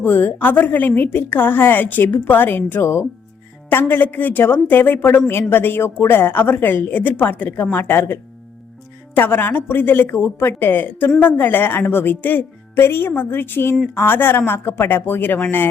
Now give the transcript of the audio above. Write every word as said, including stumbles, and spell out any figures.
அவர்களை மீட்பிற்காக ஜெபிப்பார் என்றோ, தங்களுக்கு ஜெபம் தேவைப்படும் என்பதையோ கூட அவர்கள் எதிர்பார்த்திருக்க மாட்டார்கள். தவறான புரிதலுக்கு உட்பட்டு துன்பங்களை அனுபவித்து பெரிய மகிழ்ச்சியின் ஆதாரமாக்கப்பட போகிறவன.